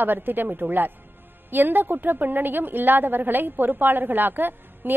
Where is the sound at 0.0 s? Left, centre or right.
Right.